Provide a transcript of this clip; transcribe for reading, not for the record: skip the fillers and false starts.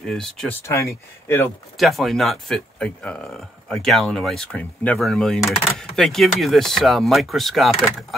is just tiny. It'll definitely not fit a gallon of ice cream. Never in a million years. They give you this microscopic